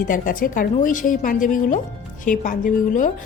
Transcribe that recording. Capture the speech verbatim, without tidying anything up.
দিদার কাছে, কারণ ওই সেই পাঞ্জাবিগুলো সেই পাঞ্জাবিগুলো।